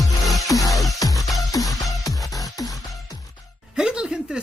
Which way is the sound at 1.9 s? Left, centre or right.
Left.